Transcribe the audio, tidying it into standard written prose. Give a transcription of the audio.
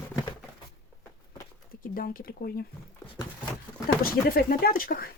Такі данки прикольні. Також є дефект на п'яточках.